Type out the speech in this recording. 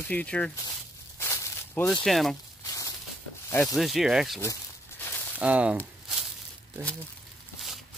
Future for this channel. That's this year, actually. The hell?